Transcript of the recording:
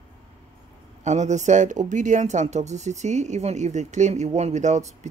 Another said, obedience and toxicity, even if they claim he won without.